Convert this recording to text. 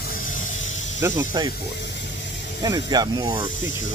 This one's paid for. And it's got more features.